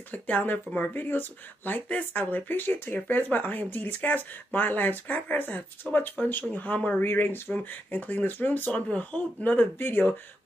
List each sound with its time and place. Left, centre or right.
0.1 s speech: left
7.0 s speech: left